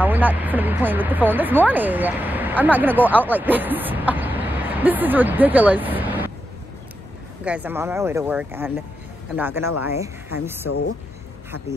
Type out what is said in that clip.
We're not gonna be playing with the phone this morning. I'm not gonna go out like this. This is ridiculous. Guys, I'm on my way to work and I'm not gonna lie, I'm so happy.